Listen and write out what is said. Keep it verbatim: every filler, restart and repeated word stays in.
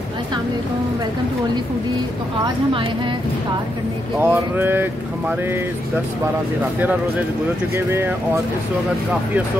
अस्सलाम वालेकुम, welcome to only foodie. तो आज हम आए हैं इफ्तार करने के लिए और हमारे दस बारह तेरह तेरह रोज़े गुजर चुके हुए हैं और इस वक्त काफ़ी।